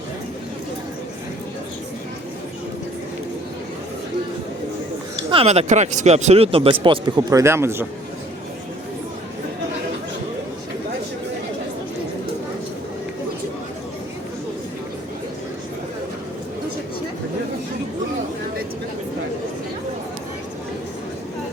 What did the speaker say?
А ми так Краківською абсолютно без поспіху пройдемось вже.